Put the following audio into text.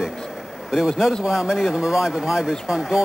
But it was noticeable how many of them arrived at Highbury's front door.